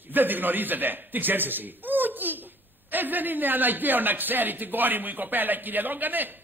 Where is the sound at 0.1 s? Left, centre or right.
Right.